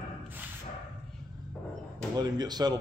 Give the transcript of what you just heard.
We'll let him get settled.